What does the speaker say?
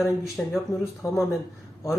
Herhangi bir işlem yapmıyoruz. Tamamen arı.